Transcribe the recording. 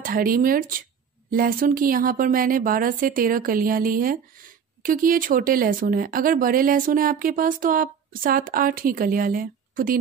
हरी मिर्च, लहसुन की यहाँ पर मैंने 12 से 13 कलियाँ ली है, क्योंकि ये छोटे लहसुन है। अगर बड़े लहसुन है आपके पास तो आप 7-8 ही कलियाँ लें। पुदीना।